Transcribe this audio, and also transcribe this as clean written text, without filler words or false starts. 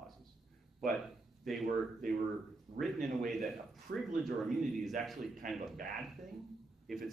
But they were written in a way that a privilege or immunity is actually kind of a bad thing if it's